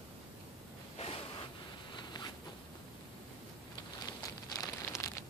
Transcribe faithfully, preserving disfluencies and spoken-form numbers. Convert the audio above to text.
(no speech)